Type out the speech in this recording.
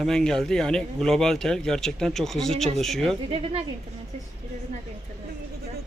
Hemen geldi. Yani Globaltel gerçekten çok hızlı çalışıyor. Internet.